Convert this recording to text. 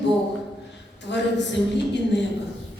Бог, Творець землі і неба.